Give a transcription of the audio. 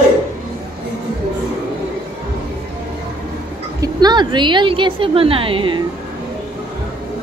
कितना रियल कैसे बनाए हैं।